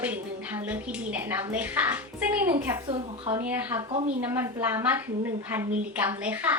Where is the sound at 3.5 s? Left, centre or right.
Centre.